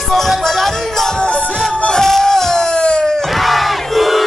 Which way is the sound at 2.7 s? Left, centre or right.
Left.